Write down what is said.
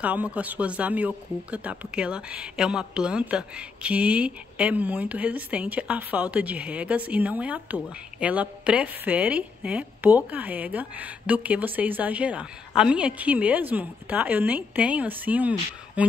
Calma com a sua zamioculca, tá? Porque ela é uma planta que é muito resistente à falta de regas e não é à toa. Ela prefere, né, pouca rega do que você exagerar. A minha aqui mesmo, tá? Eu nem tenho assim um